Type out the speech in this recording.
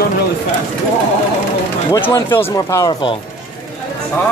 Going really fast. Which one feels more powerful?